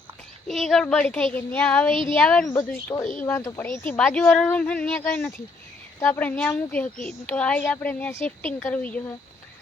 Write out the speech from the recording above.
એ ગડબડી થઈ કે ત્યાં હવે એ આવે ને બધું તો એ વાંધો પડે. એથી બાજુવાળો રૂમ છે ને ત્યાં કંઈ નથી, તો આપણે ત્યાં મૂકી શકીએ. તો આજે આપણે ત્યાં શિફ્ટિંગ કરવી જોઈએ.